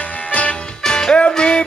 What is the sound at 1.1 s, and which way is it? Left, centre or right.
Music, left.